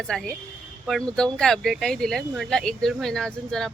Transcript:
आहे, पण मुद्दाहून काय अपडेट नाही दिलं. म्हटलं 1-1.5 महिना अजून जरा.